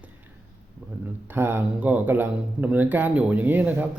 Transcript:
ทางก็กำลังดำเนินการอยู่อย่างนี้นะครับ